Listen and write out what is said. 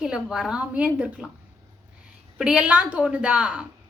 வராமே இருந்திருக்கலாம். இப்படியெல்லாம் தோணுதா?